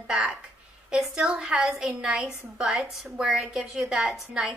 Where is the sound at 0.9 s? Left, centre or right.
Centre.